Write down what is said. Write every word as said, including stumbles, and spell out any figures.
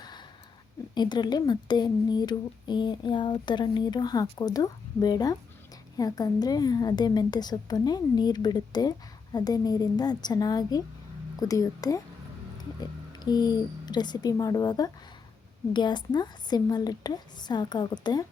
ಇದರಲ್ಲಿ ಮತ್ತೆ ನೀರು ಯಾವ ಥರ ನೀರು ಹಾಕೋದು ಬೇಡ, ಯಾಕಂದರೆ ಅದೇ ಮೆಂತ್ಯ ಸೊಪ್ಪನ್ನೇ ನೀರು ಬಿಡುತ್ತೆ, ಅದೇ ನೀರಿಂದ ಚೆನ್ನಾಗಿ ಕುದಿಯುತ್ತೆ. ಈ ರೆಸಿಪಿ ಮಾಡುವಾಗ ಗ್ಯಾಸ್ನ ಸಿಮ್ಮಲ್ಲಿಟ್ಟರೆ ಸಾಕಾಗುತ್ತೆ.